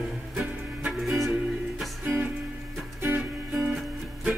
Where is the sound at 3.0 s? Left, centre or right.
Right.